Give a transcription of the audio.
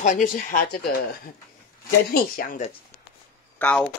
欢就是它这个整理箱的高。